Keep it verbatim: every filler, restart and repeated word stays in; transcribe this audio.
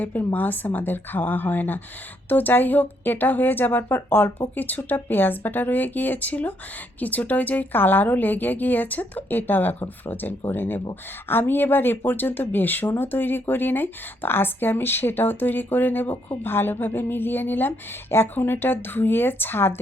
টাইপের মাছ আমাদের খাওয়া হয় না। তো যাই হোক, এটা হয়ে যাবার পর অল্প কিছুটা পেঁয়াজ বাটা রয়ে গিয়েছিল, কিছুটা ওই যে কালারও লেগে গিয়েছে, তো এটাও এখন ফ্রোজেন করে নেব। আমি এবার এ পর্যন্ত বেসনও তৈরি করি নাই, তো আজকে আমি সেটাও তৈরি করে নেব। খুব ভালোভাবে মিলিয়ে নিলাম। এখন এটা ধুয়ে ছাদে।